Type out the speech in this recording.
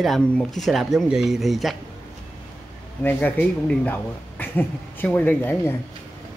Làm một chiếc xe đạp giống gì thì chắc anh em cơ khí cũng điên đầu chứ không phải đơn giản nha.